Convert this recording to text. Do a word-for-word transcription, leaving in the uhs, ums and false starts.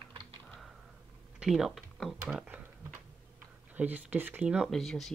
Clean up. Oh crap. So I just disk clean up, as you can see.